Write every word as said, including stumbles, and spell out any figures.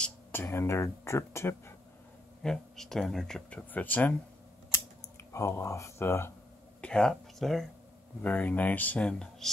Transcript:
Standard drip tip. Yeah, standard drip tip fits in. Pull off the cap there. Very nice and